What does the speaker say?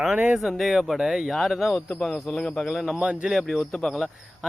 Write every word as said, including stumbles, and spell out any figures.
நானே சந்தேகப்பட யாரு தான் ஒத்துப்பாங்க சொல்லுங்க பார்க்கலாம். நம்ம அஞ்சலி அப்படி ஒத்துப்பாங்களா?